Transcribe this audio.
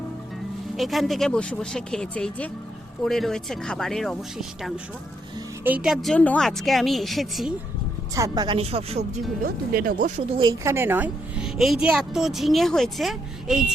এখান থেকে বসে বসে খেয়েছে। এই যে পড়ে রয়েছে খাবারের অবশিষ্টাংশ। এইটার জন্য আজকে আমি এসেছি ছাদ বাগানে সব সবজিগুলো তুলে নেবো। শুধু এইখানে নয়, এই যে এত ঝিঙে হয়েছে, এই।